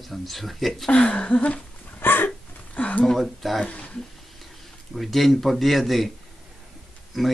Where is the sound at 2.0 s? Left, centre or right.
Left.